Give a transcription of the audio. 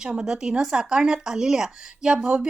मदतीनं साकारण्यात आलेल्या या भव्य.